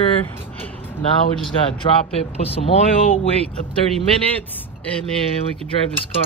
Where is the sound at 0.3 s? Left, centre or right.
Centre.